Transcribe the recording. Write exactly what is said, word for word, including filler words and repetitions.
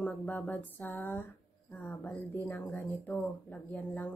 Magbabad sa uh, balde ng ganito. Lagyan lang.